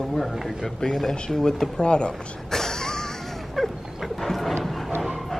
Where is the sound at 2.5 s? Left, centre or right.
Centre.